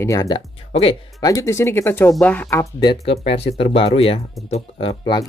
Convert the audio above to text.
Ini ada. Oke, lanjut di sini kita coba update ke versi terbaru ya untuk plugin.